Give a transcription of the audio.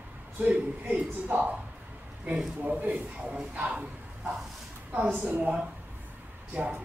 所以你可以知道，美国对台湾压力很大，但是呢，蒋。